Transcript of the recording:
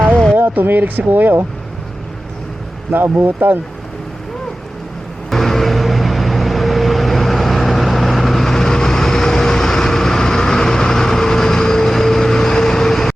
Tayo, ayan, tumirik si kuya oh. Naabutan.